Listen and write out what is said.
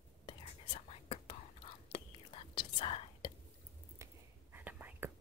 There is a microphone on the left side and a microphone.